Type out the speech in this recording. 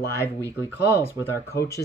Live weekly calls with our coaches.